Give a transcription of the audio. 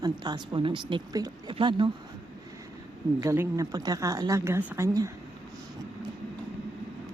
Ang taas po ng snake plant, no? Ang galing na pagkakaalaga sa kanya.